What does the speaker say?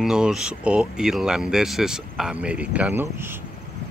O irlandeses americanos.